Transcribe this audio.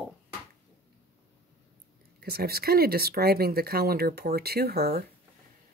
Because I was kind of describing the colander pour to her.